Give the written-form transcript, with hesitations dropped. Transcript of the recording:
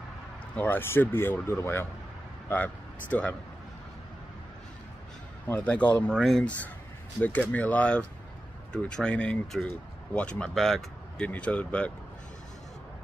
Or I should be able to do it on my own. I still haven't. I want to thank all the Marines that kept me alive through training, through watching my back, getting each other's back.